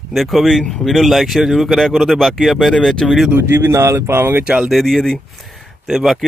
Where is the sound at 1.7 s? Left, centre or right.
Centre.